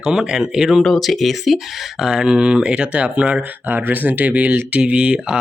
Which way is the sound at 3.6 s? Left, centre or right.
Right.